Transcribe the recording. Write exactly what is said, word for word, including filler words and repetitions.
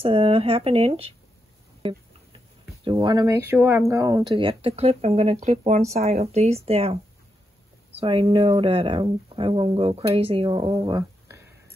Uh, half an inch. You want to make sure I'm going to get the clip. I'm going to clip one side of these down so I know that I, I won't go crazy or over.